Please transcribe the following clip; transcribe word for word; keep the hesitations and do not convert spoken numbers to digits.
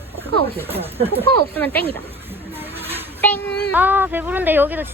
코코아 없, 코코아 없으면 땡이다. 땡! 아, 배부른데 여기도.